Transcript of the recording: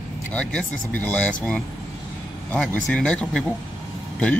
I guess this will be the last one. All right, we'll see you in the next one, people. Peace.